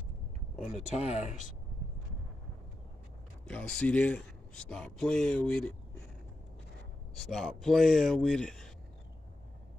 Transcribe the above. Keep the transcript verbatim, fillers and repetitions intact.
On the tires. Y'all see that? Stop playing with it. Stop playing with it.